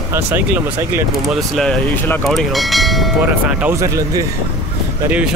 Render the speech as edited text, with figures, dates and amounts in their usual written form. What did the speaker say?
Cycle நம்ம cycle எடுத்து போகும்போது சில யூஸ்வலாக கவனிக்கணும். போகிற டவுசர்லேருந்து நிறைய விஷயம்.